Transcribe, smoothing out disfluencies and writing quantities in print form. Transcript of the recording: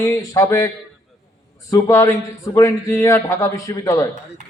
সাবেক super engineer, Dhaka বিশ্ববিদ্যালয়।